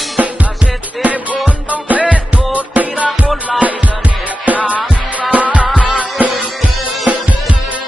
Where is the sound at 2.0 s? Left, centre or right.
Right.